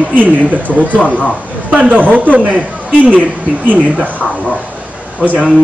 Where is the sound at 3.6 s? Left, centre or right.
Right.